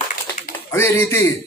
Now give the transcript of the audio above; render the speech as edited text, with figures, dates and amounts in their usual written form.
ಅವೇ ರೀತಿ.